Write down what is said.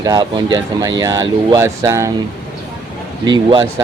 Kahapon dyan sa may Liwasan.